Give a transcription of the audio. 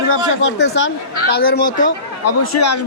ব্যবসা করতে চান তাদের মতো অবশ্যই আসবেন।